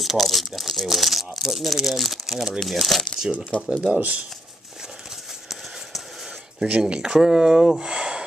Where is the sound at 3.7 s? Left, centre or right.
Right.